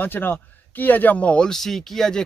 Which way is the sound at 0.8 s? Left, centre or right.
Left.